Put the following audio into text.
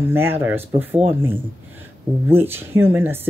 Matters before me, which human